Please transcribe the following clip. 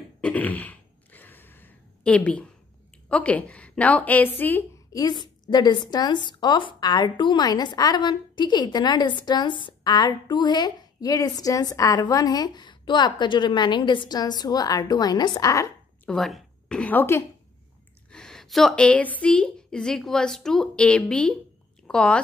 AB. Okay, now AC is the distance of R2 minus R1. ठीक है, इतना distance R2 है, ये distance R1 है, तो आपका जो remaining distance हुआ R2 minus R1. Okay, so AC is equals to AB cos.